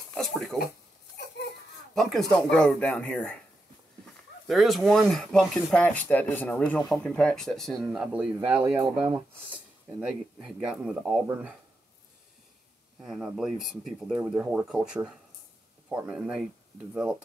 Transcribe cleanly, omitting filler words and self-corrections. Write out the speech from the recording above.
That's pretty cool. Pumpkins don't grow down here. There is one pumpkin patch that is an original pumpkin patch that's in, I believe, Valley, Alabama. And they had gotten with Auburn. And I believe some people there with their horticulture department, and they developed